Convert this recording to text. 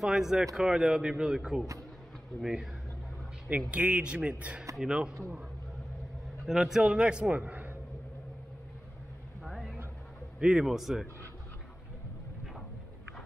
Finds that car, that would be really cool. Let me engagement, you know? And until the next one. Bye. Vidimo se.